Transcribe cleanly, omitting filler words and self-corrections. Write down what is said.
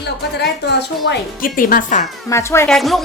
เราก็จะได้ตัวช่วยกิติมาศักดิ์มาช่วยแกงลูก